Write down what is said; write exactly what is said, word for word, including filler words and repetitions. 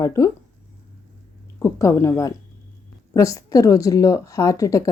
పాటు కుక్ అవనివ్వాలి. ప్రస్తుత రోజుల్లో హార్ట్ అటాక్.